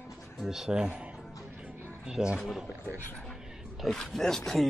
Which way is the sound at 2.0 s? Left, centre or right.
Centre.